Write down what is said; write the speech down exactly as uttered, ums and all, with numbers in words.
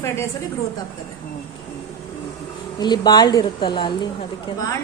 Five days ಅಲ್ಲಿ growth ಆಗ್ತದೆ. ಇಲ್ಲಿ ಬಾಲ್ಡ್ ಇರುತ್ತಲ್ಲ ಅಲ್ಲಿ, ಅದಕ್ಕೆ? ಬಾಂಡ್.